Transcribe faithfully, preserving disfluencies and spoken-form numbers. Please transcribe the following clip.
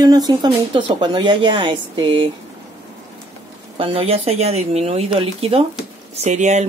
Unos cinco minutos o cuando ya haya, este, cuando ya se haya disminuido el líquido, sería el